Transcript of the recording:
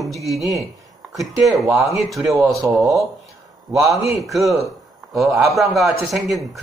움직이니 그때 왕이 두려워서 왕이 아브람과 같이 생긴.